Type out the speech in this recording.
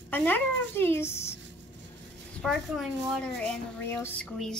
Another of these sparkling water and real squeeze.